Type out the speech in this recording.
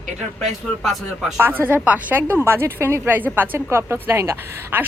এটার প্রাইস পড়বে 5500। 5500, একদম বাজেট ফ্রেন্ডলি প্রাইসে পাচ্ছেন ক্রপ টপস লেহেঙ্গা। আর